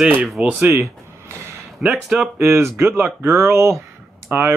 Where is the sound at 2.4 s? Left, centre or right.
Right.